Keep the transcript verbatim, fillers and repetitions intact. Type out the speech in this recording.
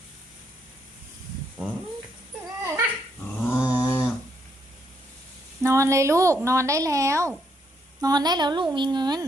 นอนเลยลูก นอนได้แล้ว นอนได้แล้วลูกมีเงิน